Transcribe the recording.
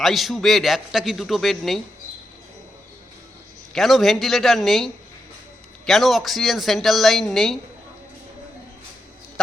ICU bed একটা কি দুটো বেড নেই? কেন ভেন্টিলেটর নেই? কেন oxygen central line নেই?